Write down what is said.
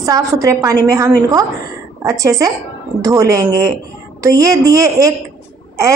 साफ़ सुथरे पानी में हम इनको अच्छे से धो लेंगे। तो ये दिए एक।